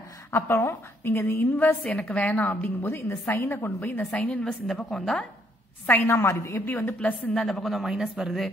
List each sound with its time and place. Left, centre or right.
0.5 s a woman's voice: left
1.8 s a woman's voice: centre
6.0 s a woman's voice: left
6.7 s a woman's voice: left
7.3 s speech: centre